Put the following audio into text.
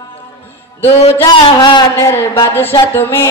দু জাহানের বাদশা তুমি।